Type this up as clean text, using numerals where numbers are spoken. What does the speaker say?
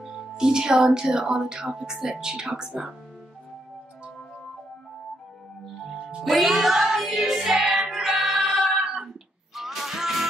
detail into all the topics that she talks about. We love you, Sandra!